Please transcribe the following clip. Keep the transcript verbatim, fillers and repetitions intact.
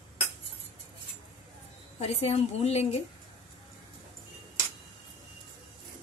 और इसे हम भून लेंगे।